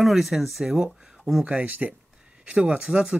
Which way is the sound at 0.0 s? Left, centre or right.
Centre.